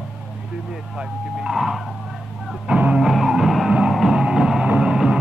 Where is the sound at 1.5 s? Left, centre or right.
Centre.